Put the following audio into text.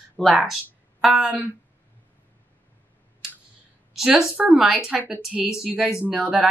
Lash. Just for my type of taste, you guys know that